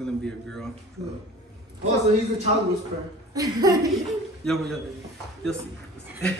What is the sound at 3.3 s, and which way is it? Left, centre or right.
Speech, centre.